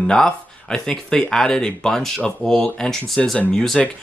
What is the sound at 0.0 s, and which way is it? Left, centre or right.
Speech, centre.